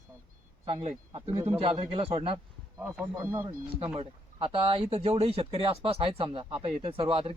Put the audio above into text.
चांगलं आहे. आता तुम्ही तुमच्या अद्रकीला सोडणार? हा, सोडणार आहे. 100%. आता इथं जेवढेही शेतकरी आसपास आहेत, समजा आता इथं सर्व अद्रक.